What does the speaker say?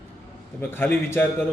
તમે ખાલી વિચાર કરો.